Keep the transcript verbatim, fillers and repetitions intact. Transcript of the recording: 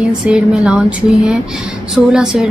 Shade में launch हुई हैं, सोलह शेड।